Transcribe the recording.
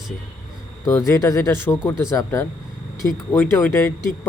তো যেটা যেটা শো করতেছে আপনার ঠিক ওইটাই টিক।